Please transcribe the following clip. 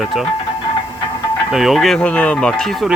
였죠. 여기에서는 막 키 소리.